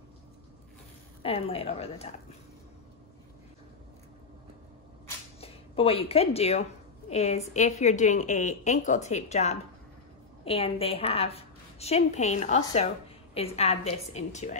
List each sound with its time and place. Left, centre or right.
1.2 s a woman's voice: left
5.4 s a woman's voice: left